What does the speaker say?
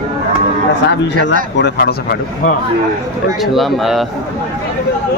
চা 20,000 পরে ফাড়ছে ফাড়ুক। দেখছিলাম।